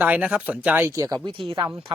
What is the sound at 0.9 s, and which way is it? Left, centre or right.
Speech, right.